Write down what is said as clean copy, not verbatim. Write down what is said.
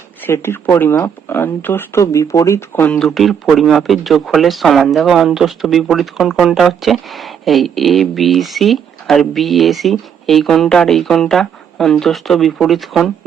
সেটির পরিমাপ অন্তঃস্থ বিপরীত কোণ দুটির পরিমাপের যোগফলের সমান। দেখো অন্তঃস্থ বিপরীত কোণ কোনটা হচ্ছে এই ABC আর BAC, এই কোণটা আর এই কোণটা অন্তঃস্থ বিপরীত কোণ।